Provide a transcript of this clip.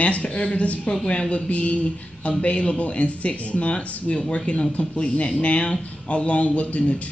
Master Herbalist program will be available in 6 months. We're working on completing that now, along with the